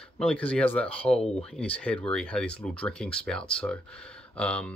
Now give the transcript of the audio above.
Mainly because he has that hole in his head where he had his little drinking spout, so